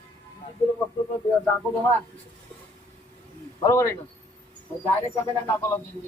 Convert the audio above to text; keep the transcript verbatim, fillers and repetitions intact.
किती किलो बसतो तो दाखवतो ना, बरोबर आहे का? डायरेक्ट कसं काय दाखवला तुम्ही?